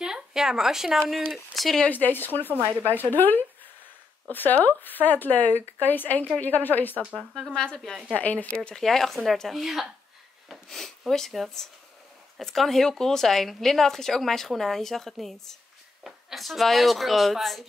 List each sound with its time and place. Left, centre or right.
0.0 s a sound: centre
1.3 s speech: centre
1.9 s speech: left
7.2 s speech: centre
7.5 s a woman's voice: centre
8.2 s speech: left
8.5 s a woman's voice: centre
8.8 s speech: centre